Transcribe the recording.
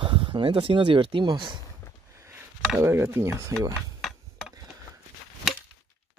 La neta sí nos divertimos. A ver, gatiños, ahí va.